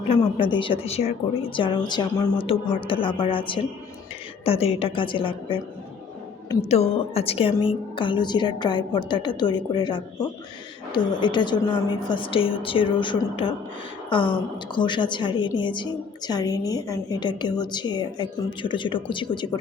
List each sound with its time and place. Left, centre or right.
0.1 s a woman's voice: left
6.7 s a woman's voice: left